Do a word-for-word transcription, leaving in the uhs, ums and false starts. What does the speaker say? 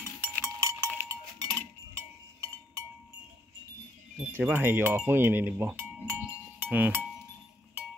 จะว่าให้หยอกมึงอีนี่นี่บ่ อืม